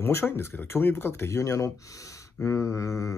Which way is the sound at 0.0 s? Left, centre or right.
Left.